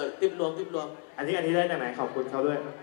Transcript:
ทิปรวมทิปรวม อันนี้ได้จากไหนขอบคุณเขาด้วย